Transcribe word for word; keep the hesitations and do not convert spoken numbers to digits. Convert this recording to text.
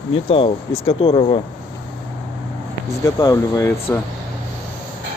Металл, из которого изготавливается.